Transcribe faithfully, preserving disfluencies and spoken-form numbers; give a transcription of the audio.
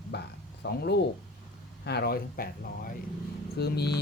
บาท สอง ลูก ห้าร้อยถึงแปดร้อย คือมี